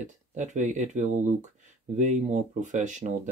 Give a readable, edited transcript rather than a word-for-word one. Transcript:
That way it will look way more professional.